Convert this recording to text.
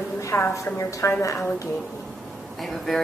You have from your time at Alleghany? I have a very